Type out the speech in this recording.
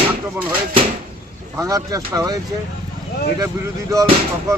আক্রমণ হয়েছে, ভাঙার চেষ্টা হয়েছে। এটা বিরোধী দল তখন।